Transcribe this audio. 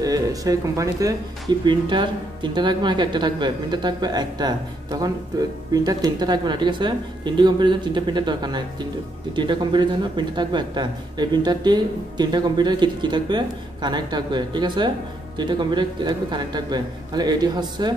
সেই কোম্পানিতে কি প্রিন্টার তিনটা থাকবে নাকি একটা থাকবে? প্রিন্টার থাকবে একটা। তখন প্রিন্টার তিনটা থাকবে না, ঠিক আছে? তিনটি কম্পিউটারের জন্য তিনটা প্রিন্টার দরকার নাই, তিনটা কম্পিউটারের জন্য প্রিন্টার থাকবে একটা। এই প্রিন্টারটি তিনটা কম্পিউটার কী থাকবে? কানেক্ট থাকবে, ঠিক আছে? তিনটা কম্পিউটার কী থাকবে? কানেক্ট থাকবে। তাহলে এটি হচ্ছে।